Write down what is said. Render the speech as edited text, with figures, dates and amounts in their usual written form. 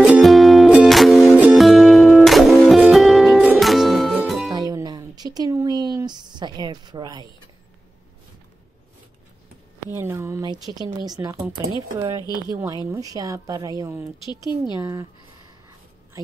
Dito is magluto tayo ng chicken wings sa air fry. Ayan o, may chicken wings na akong prepare. Hihiwain mo siya para yung chicken niya.